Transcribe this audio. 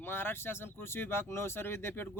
महाराष्ट्र शासन कृषी विभाग, नवसारी विद्यापीठ.